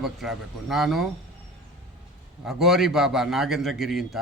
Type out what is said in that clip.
ಭಕ್ತರಾಗಬೇಕು. ನಾನು ಅಘೋರಿ ಬಾಬಾ ನಾಗೇಂದ್ರಗಿರಿ ಅಂತ.